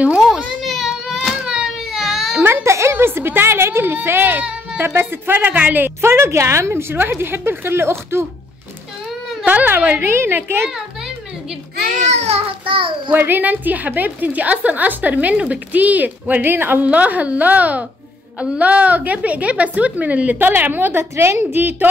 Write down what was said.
هوش. ما انت البس بتاع العيد اللي فات. طب بس اتفرج عليه، اتفرج يا عم، مش الواحد يحب الخير لأخته؟ طلع ورينا كده. أنا اللي هطلع. ورينا انت يا حبيبتي، انت أصلا اشطر منه بكتير. ورينا. الله الله الله، جايبه suit من اللي طالع موضة trendy.